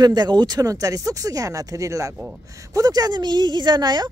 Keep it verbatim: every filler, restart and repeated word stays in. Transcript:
그럼 내가 오천 원짜리 쑥쑥이 하나 드리려고. 구독자님이 이익이잖아요.